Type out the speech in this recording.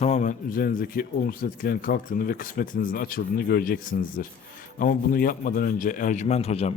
Tamamen üzerinizdeki olumsuz etkilerin kalktığını ve kısmetinizin açıldığını göreceksinizdir. Ama bunu yapmadan önce Ercüment Hocam.